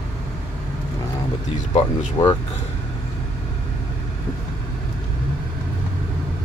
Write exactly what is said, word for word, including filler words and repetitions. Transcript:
Uh, but these buttons work.